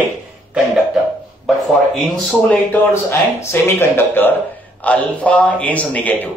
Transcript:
Conductor. But for insulators and semiconductor, alpha is negative.